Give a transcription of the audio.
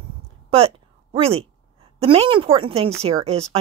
But really, the main important things here is I